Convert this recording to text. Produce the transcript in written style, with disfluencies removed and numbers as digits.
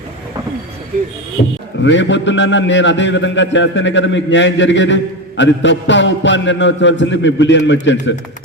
రేపొద్దున నేను అదే విధంగా చేస్తేనే కదా మీకు న్యాయం జరిగేది. అది తప్ప ఒప్ప అని నిర్ణయించవలసింది మీ బులియన్ మర్చెంట్స్.